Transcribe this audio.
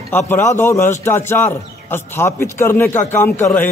अपराध और भ्रष्टाचार स्थापित करने का काम कर रहे।